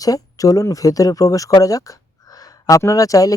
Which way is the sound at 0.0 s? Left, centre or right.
Left.